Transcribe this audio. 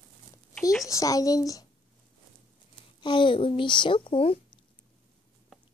He decided that it would be so cool.